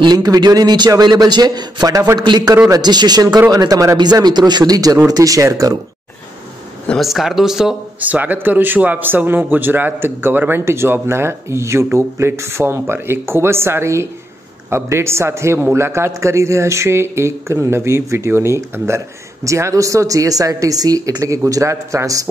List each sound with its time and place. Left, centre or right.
0.1 s a man's voice: right
2.1 s a man's voice: right
3.3 s speech: right
4.0 s speech: right
7.0 s speech: centre
8.0 s speech: right